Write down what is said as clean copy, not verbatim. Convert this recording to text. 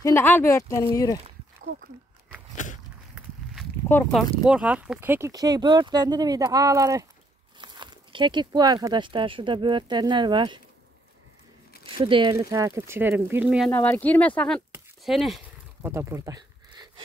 Şimdi al böğürtlenini yürü. Korkun. Korkak, korkak. Bu kekik şey böğürtlendi miydi ağları? Kekik bu arkadaşlar. Şurada böğürtlenler var. Şu değerli takipçilerim, bilmeyenler var. Girme sakın seni. O da burada.